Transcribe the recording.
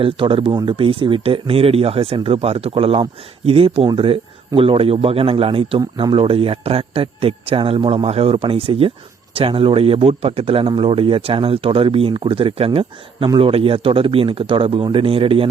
தொடர்பு கொண்டு பேசிவிட்டு நேரடியாக சென்று பார்த்து கொள்ளலாம். இதே போன்று உங்களுடைய உபகரணங்கள் அனைத்தும் நம்மளுடைய tractor tech channel மூலமாக விற்பனை செய்ய சேனலுடைய போர்ட் பக்கத்தில் நம்மளுடைய சேனல் தொடர்பு எண் கொடுத்துருக்காங்க. நம்மளுடைய தொடர்பு எண்ணுக்கு தொடர்பு கொண்டு நேரடியாக.